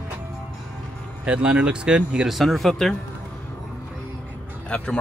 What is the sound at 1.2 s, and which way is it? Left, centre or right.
Speech, centre.